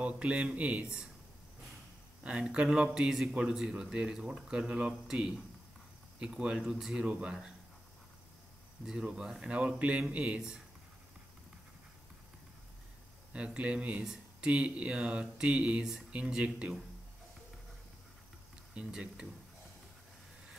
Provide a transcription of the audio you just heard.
Our claim is, and kernel of t is equal to 0. There is what? Kernel of t equal to 0 bar, 0 bar, and our claim is T is injective.